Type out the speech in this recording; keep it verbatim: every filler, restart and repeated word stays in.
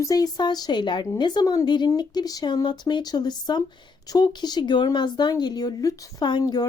Yüzeysel şeyler. Ne zaman derinlikli bir şey anlatmaya çalışsam çoğu kişi görmezden geliyor. Lütfen gör.